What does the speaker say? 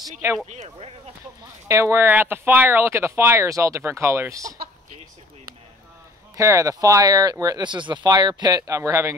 And we're at the fire. Look at the fires, all different colors. Basically, man. Here, the fire. This is the fire pit. We're having